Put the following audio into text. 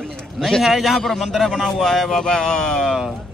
नहीं है, यहाँ पर मंदिर बना हुआ है बाबा।